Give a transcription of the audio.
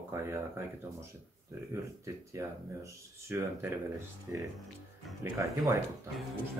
Ja kaikki tuommoiset yrtit ja myös syön terveellisesti. Eli kaikki vaikuttaa. Just.